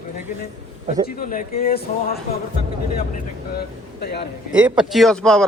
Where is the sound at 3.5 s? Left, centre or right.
Left.